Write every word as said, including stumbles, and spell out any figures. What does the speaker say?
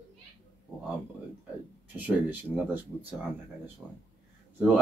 Xexo hi lexi ni nga ta xi vutisa handle ka leswiwani. Se loko.